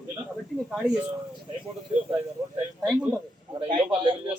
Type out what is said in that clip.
కాబట్టి మీరు ఖాళీ చేసుకోండి. టైం ఉంటుంది, ఒక 5 రోజులు టైం. టైం ఉంటుంది. అక్కడ ఈ లోపల లెవెల్.